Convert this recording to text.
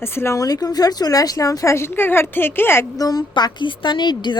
আসসালামু আলাইকুম স্যার, চলে আসলাম ফ্যাশন ঘাট থেকে। একদম পাকিস্তানি।